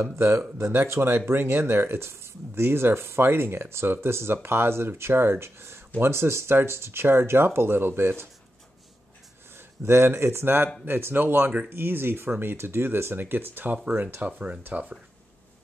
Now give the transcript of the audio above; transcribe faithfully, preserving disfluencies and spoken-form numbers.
The, the next one I bring in there, it's these are fighting it. So if this is a positive charge, once this starts to charge up a little bit, then it's not, it's no longer easy for me to do this, and it gets tougher and tougher and tougher.